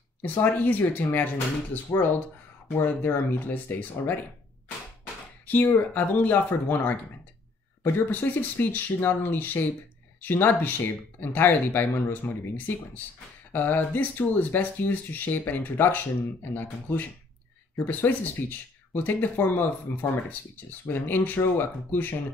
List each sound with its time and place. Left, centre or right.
0.2 s speech: left
5.5 s speech: left